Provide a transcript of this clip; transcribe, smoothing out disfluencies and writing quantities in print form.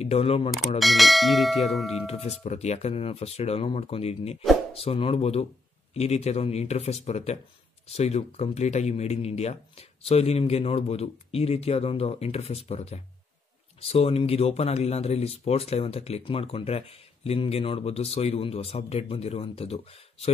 Download ಮಾಡ್ಕೊಂಡಾದ್ಮೇಲೆ ಈ ರೀತಿಯಾದ ಒಂದು ಇಂಟರ್ಫೇಸ್ ಬರುತ್ತೆ. ಯಾಕಂದರೆ ನಾನು ಫಸ್ಟ್ ಡೌನ್ಲೋಡ್ ಮಾಡ್ಕೊಂಡಿದ್ದೀನಿ. ಸೊ ನೋಡ್ಬೋದು, ಈ ರೀತಿಯಾದ ಒಂದು ಇಂಟರ್ಫೇಸ್ ಬರುತ್ತೆ. ಸೊ ಇದು ಕಂಪ್ಲೀಟಾಗಿ made in India. So ಇಲ್ಲಿ ನಿಮಗೆ ನೋಡ್ಬೋದು, ಈ ರೀತಿಯಾದ ಒಂದು ಇಂಟರ್ಫೇಸ್ ಬರುತ್ತೆ. ಸೊ ನಿಮ್ಗೆ ಇದು ಓಪನ್ ಆಗಲಿಲ್ಲ ಅಂದರೆ ಇಲ್ಲಿ ಸ್ಪೋರ್ಟ್ಸ್ ಲೈವ್ ಅಂತ ಕ್ಲಿಕ್ ಮಾಡಿಕೊಂಡ್ರೆ ಇಲ್ಲಿ ನಿಮಗೆ ನೋಡ್ಬೋದು. ಸೊ ಇದು ಒಂದು ಹೊಸ ಅಪ್ಡೇಟ್ ಬಂದಿರುವಂಥದ್ದು. ಸೊ.